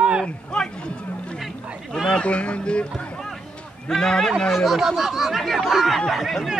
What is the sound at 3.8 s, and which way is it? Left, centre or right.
Speech, centre.